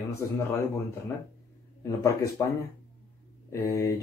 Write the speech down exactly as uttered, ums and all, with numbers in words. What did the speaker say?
Una estación de radio por internet en el Parque España. Eh,